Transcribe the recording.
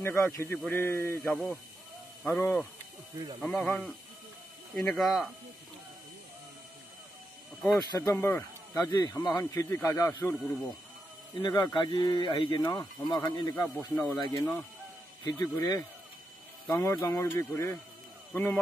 Eneka kheti kuri jabo. Aro ama khan eneka August, September tate ama khan kheti kaja shuru kuribo. Eneka kaji ahi kena ama khan eneka bosna ulai kena kheti kure, dangor dangor bi kure. Kunuba.